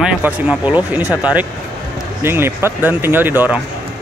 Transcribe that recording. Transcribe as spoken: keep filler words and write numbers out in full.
Yang empat ratus lima puluh ini saya tarik, dia ngelipat dan tinggal didorong.